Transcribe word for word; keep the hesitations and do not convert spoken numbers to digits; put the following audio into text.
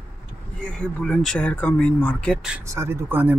ये है बुलंदशहर का मेन मार्केट, सारी दुकानें।